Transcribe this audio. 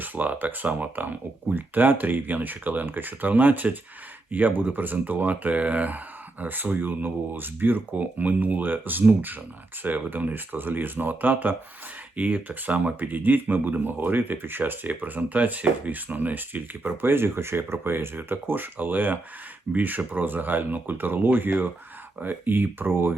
Числа, так само там у Культ-театрі Євгена Чикаленка, 14, я буду презентувати свою нову збірку "Минуле знуджене". Це видавництво "Залізного тата". І так само підійдіть, ми будемо говорити під час цієї презентації, звісно, не стільки про поезію, хоча й про поезію також, але більше про загальну культурологію і про